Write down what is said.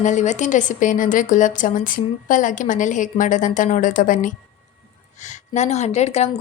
ಇವತ್ತಿನ ರೆಸಿಪಿ ಏನಂದರೆ ಗುಲಾಬ್ ಜಾಮೂನ್ ಸಿಂಪಲಾಗಿ ಮನೇಲಿ ಹೇಗೆ ಮಾಡೋದಂತ ನೋಡೋದ ಬನ್ನಿ. ನಾನು 100 ಗ್ರಾಮ್.